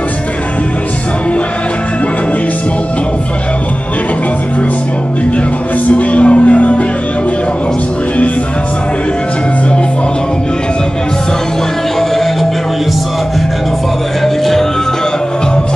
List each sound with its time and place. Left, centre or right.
5.9 s music: left
14.2 s music: centre